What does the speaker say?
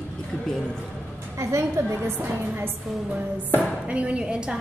It could be anything. I think the biggest thing in high school was, I mean, when you enter